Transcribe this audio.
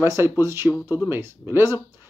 Vai sair positivo todo mês, beleza?